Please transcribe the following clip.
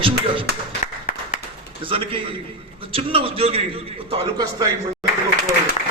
లక్ష్మి గారు నిజానికి ఒక చిన్న ఉద్యోగిని, తాలూకా స్థాయి మండలి గొప్పవాళ్ళు.